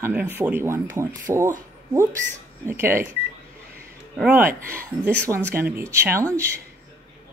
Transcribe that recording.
141.4. Whoops. Okay. Right, this one's going to be a challenge.